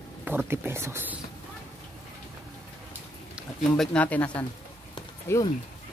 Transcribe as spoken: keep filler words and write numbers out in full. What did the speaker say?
forty pesos. At yung bike natin nasan? Ayun.